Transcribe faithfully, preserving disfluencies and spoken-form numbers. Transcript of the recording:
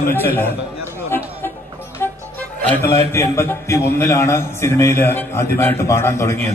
വെച്ചാല് ആയിരത്തി തൊള്ളായിരത്തി എൺപത്തി ഒന്നിലാണ് സിനിമയിൽ ആദ്യമായിട്ട് പാടാൻ തുടങ്ങിയത്.